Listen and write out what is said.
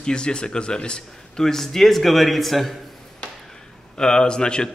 Здесь оказались. То есть здесь говорится, значит,